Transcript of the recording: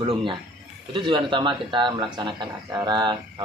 Sebelumnya. Itu tujuan utama kita melaksanakan acara.